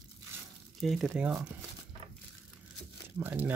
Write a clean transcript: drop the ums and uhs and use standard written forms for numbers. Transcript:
Okey, kita tengok macam mana.